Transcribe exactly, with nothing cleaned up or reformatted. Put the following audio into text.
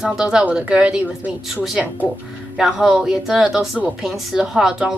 上都在我的 Get Ready with Me 出现过，然后也真的都是我平时化妆。